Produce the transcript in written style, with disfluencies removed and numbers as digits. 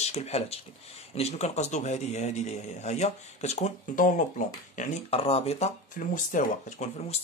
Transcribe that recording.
الشكل بحال هذا الشكل. يعني شنو كنقصدوا بهذه؟ هذه اللي هي كتكون dans le plan، يعني الرابطة في المستوى، كتكون في المستوى.